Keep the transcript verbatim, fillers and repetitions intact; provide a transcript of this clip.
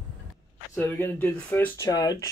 So we're gonna do the first charge.